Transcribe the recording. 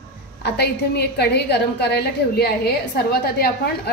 आता इथे मी एक कढई गरम करायला ठेवली आहे. सर्वात आधी आपण